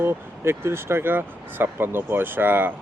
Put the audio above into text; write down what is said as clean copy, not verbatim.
31 টাকা 56 পয়সা।